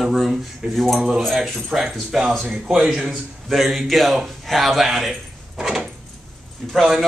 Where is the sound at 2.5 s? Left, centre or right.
Right.